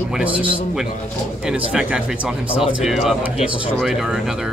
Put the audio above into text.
When it's just when and his effect activates on himself too, when he's destroyed or another